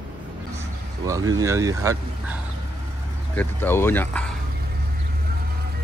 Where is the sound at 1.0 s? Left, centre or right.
Centre.